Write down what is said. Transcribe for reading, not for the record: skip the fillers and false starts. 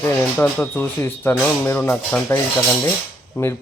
నేను ఎంతో ఎంతో చూసి ఇస్తాను, మీరు నాకు సంతాయించకండి. మీరు.